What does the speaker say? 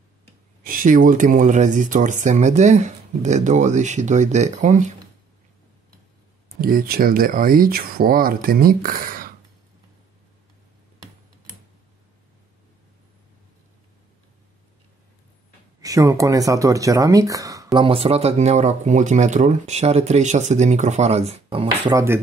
Și ultimul rezistor SMD de 22 de ohmi. E cel de aici, foarte mic. Și un condensator ceramic. L-am măsurat adineaura cu multimetrul și are 36 de microfarazi. Am măsurat de